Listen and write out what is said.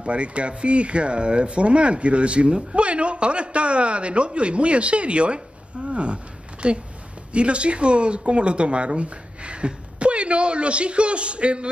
Pareja fija, formal, quiero decir, ¿no? Bueno, ahora está de novio y muy en serio, ¿eh? Ah. Sí. ¿Y los hijos cómo lo tomaron? Bueno, los hijos en